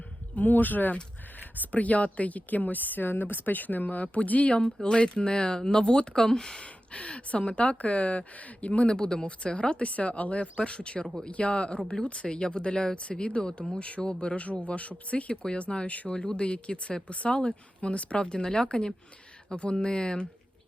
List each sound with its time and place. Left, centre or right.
0.3 s speech: left; by 20.2 s centre